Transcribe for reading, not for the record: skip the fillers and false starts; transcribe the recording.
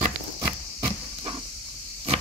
(no speech)